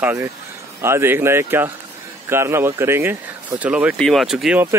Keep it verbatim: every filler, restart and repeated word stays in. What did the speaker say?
आगे आज देखना है क्या कारनामा करेंगे। तो चलो भाई टीम आ चुकी है वहाँ पे।